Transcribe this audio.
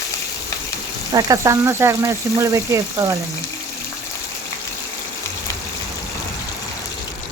చక్కగా సన్న శాఖ మీద సిమ్ములు పెట్టి వేపుకోవాలండి.